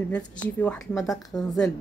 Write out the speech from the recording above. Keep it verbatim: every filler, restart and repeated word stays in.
البنات كيجي فيه واحد المذاق غزال.